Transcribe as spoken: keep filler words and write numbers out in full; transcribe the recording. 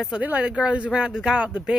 So they like the girls around the guy off the bed.